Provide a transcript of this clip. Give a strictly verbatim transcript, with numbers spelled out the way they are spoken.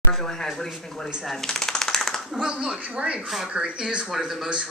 Go ahead. What do you think what he said? Well, look, Ryan Crocker is one of the most